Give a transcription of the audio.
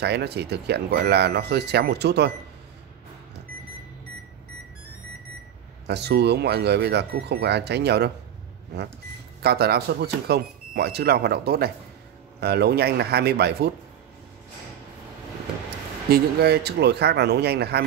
Cháy nó chỉ thực hiện gọi là nó hơi xém một chút thôi. Xu hướng mọi người bây giờ cũng không có ai cháy nhiều đâu. Đó. Cao tần áp suất hút chân không, mọi chức năng hoạt động tốt này. Nấu nhanh là 27 phút. Như những cái chiếc nồi khác là nấu nhanh là 20.